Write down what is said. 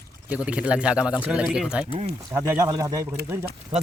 কে কোথায় খেতে লাগছে, আগাম আগাম খেতে লাগছে, কে কোথায়। হাত দেয়া যা, ভালো হাত দেয়া, যা।